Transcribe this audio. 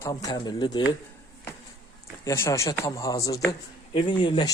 Tam təmirlidir. Yaşayışa tam hazırdır. Evin yerləşdiyi